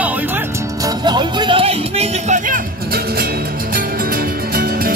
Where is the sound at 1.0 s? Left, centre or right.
Right.